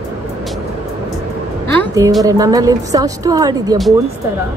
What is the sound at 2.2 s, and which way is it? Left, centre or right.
A woman's voice, centre.